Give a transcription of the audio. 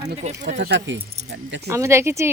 আমি কথাটা কি? আমি দেখেছি।